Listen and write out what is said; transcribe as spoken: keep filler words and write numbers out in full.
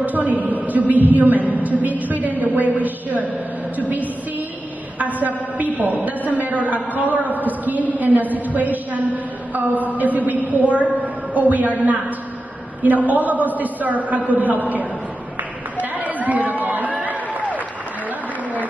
Opportunity to be human, to be treated the way we should, to be seen as a people. Doesn't matter our color of the skin and the situation of if we poor or we are not. You know, all of us deserve a good health care. That is beautiful, isn't it? I love your words.